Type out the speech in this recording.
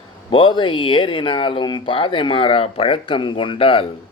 போதை ஏறினாலும் பாதை மாறா பழக்கம் கொண்டால்.